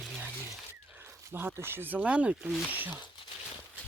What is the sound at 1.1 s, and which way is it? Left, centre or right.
Speech, right.